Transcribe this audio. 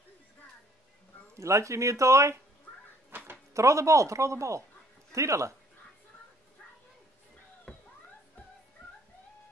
You like your new toy? Throw the ball, throw the ball. Tírala.